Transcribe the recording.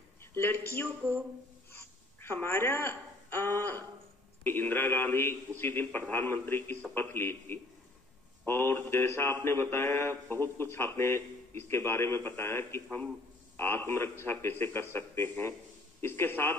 लड़कियों को हमारा इंदिरा गांधी उसी दिन प्रधानमंत्री की शपथ ली थी। और जैसा आपने बताया, बहुत कुछ आपने इसके बारे में बताया कि हम आत्मरक्षा कैसे कर सकते हैं। इसके साथ।